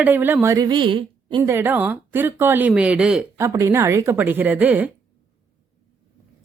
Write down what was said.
நாளடைவில் மருவி இந்த இடம் திருக்காலிமேடு அப்படின்னு அழைக்கப்படுகிறது.